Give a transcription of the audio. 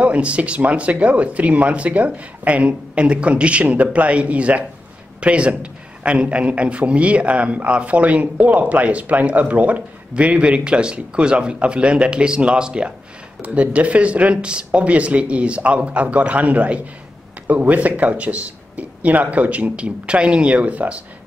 And 6 months ago or 3 months ago, and the condition the player is at present. And for me, I'm following all our players playing abroad very, very closely because I've learned that lesson last year. The difference obviously is I've got Handre with the coaches in our coaching team, training here with us.